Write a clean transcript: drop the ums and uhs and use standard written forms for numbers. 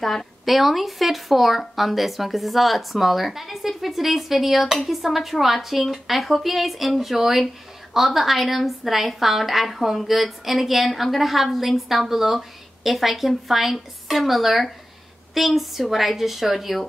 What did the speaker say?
They only fit 4 on this one because it's a lot smaller. That is it for today's video. Thank you so much for watching. I hope you guys enjoyed all the items that I found at HomeGoods. And again, I'm gonna have links down below if I can find similar things to what I just showed you.